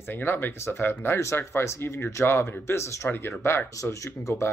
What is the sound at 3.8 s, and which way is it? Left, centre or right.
Speech, left.